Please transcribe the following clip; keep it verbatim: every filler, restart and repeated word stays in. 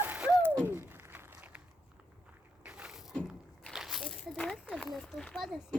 Якщо дивитися, то впаде.